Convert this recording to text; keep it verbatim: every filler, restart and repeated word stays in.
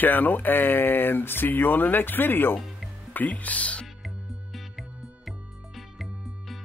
Channel, and see you on the next video. Peace.